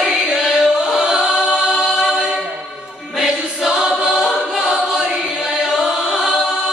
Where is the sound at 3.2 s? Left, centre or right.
Centre.